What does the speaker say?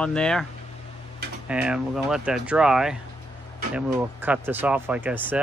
On there, and we're going to let that dry. Then we will cut this off like I said.